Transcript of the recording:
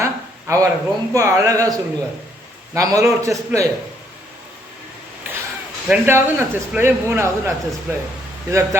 அவர் ரொம்ப அழகாக சொல்லுவார். நான் முதல்ல ஒரு செஸ் பிளேயர், ரெண்டாவது நான் செஸ் பிளேயர், மூணாவது நான் செஸ் பிளேயர். இதை.